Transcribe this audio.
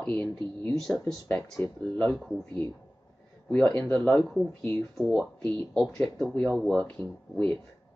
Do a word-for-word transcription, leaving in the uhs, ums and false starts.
In the user perspective local view. We are in the local view for the object that we are working with.